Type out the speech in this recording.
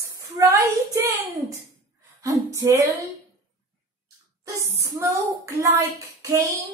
Frightened until the smoke like came.